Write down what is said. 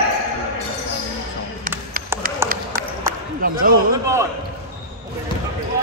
又唔使換。